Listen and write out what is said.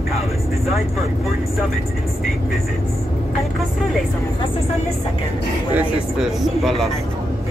Palace designed for important summits and state visits. القصر ليس مخصصا للسكن. This is the palace.